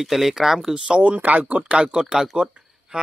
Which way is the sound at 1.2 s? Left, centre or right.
Right.